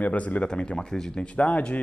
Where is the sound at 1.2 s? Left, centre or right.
Left.